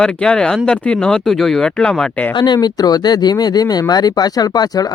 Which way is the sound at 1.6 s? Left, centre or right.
Centre.